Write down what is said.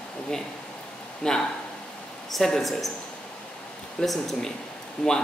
Okay, now, sentences. Listen to me. 1.